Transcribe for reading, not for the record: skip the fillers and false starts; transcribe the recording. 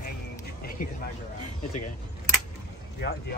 Hanging in my garage. It's okay. Do y'all